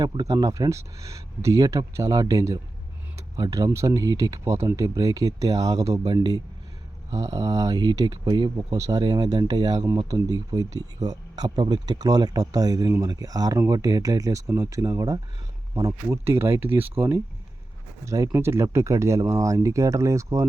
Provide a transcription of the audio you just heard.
ఎక్కేటప్పుడు కన్నా ఫ్రెండ్స్ దిగేటప్పుడు చాలా డేంజర్. ఆ డ్రమ్స్ అన్ని హీట్ ఎక్కిపోతుంటే బ్రేక్ ఎత్తే ఆగదు బండి. హీట్ ఎక్కిపోయి ఒక్కోసారి ఏమైందంటే యాగం మొత్తం దిగిపోయిద్ది. ఇగో అప్పుడప్పుడు తిక్కలో లెట్ట వస్తుంది ఎదురుగా మనకి. హార్న్ కొట్టి హెడ్ లైట్లు వేసుకొని వచ్చినా కూడా మనం పూర్తిగా రైట్ తీసుకొని రైట్ నుంచి లెఫ్ట్ కట్ చేయాలి. మనం ఆ ఇండికేటర్లు వేసుకొని.